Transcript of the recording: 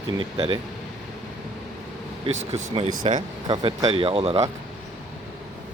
Etkinlikleri. Üst kısmı ise kafeterya olarak.